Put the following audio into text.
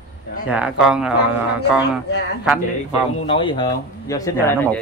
Dạ con Khánh. Chị có muốn nói gì không? Do xích ra đây Dạ, nó một.